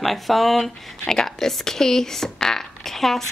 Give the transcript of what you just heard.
My phone, I got this case at